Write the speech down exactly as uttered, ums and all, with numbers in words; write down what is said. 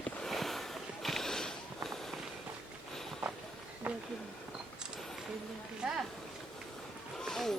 เลือกขึ้น เออ